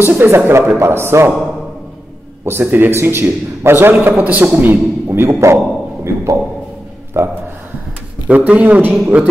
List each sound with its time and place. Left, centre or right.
0.0 s a man's voice: right
2.4 s a man's voice: right
4.5 s a man's voice: right
6.0 s a man's voice: right
8.3 s speech: right